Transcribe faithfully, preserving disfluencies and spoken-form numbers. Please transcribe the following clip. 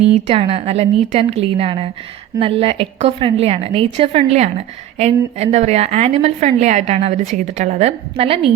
നീറ്റാണ്, നല്ല neat and clean ആണ്, നല്ല എക്കോ ഫ്രണ്ട്ലി ആണ്, നേച്ചർ ഫ്രണ്ട്ലി ആണ്. എന്താ പറയുക, ആനിമൽ ഫ്രണ്ട്ലി ആയിട്ടാണ് അവർ ചെയ്തിട്ടുള്ളത്. നല്ല.